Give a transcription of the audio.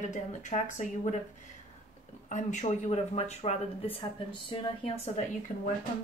Down the track. So you would have, I'm sure you would have much rather that this happened sooner here so that you can work on